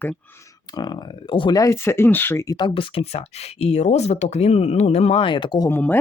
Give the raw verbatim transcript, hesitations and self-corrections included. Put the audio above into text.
Е, Оголяється інший, і так без кінця. І розвиток, він, ну, не має такого моменту.